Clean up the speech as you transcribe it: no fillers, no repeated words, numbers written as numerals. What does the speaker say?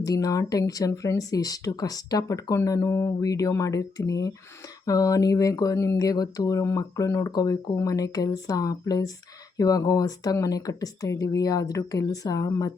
ದಿನ tension friends. ಎಷ್ಟು ಕಷ್ಟ ಪಟ್ಕೊಂಡು ನಾನು ವೀಡಿಯೋ ಮಾಡಿರ್ತೀನಿ. ನಿಮಗೆ ಗೊತ್ತು, ಮಕ್ಕಳು ನೋಡ್ಕೋಬೇಕು, ಮನೆ ಕೆಲಸ, ಪ್ಲಸ್ ಇವಾಗ ಹೊಸ್ದಾಗಿ ಮನೆ ಕಟ್ಟಿಸ್ತಾ ಇದ್ದೀವಿ, ಆದರೂ ಕೆಲಸ. ಮತ್ತು.